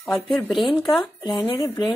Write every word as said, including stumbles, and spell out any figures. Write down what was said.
और फिर ब्रेन का रहने दे, ब्रेन।